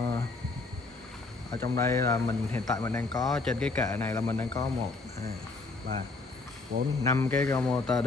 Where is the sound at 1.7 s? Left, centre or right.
Centre.